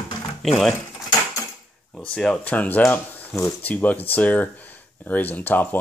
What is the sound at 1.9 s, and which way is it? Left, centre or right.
Speech, centre.